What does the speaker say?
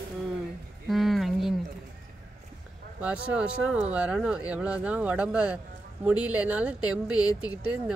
அங்கேயும். வருஷம் வருஷம் வரணும். எவ்வளோதான் உடம்ப முடியலனாலும் தெம்பு ஏற்றிக்கிட்டு இந்த.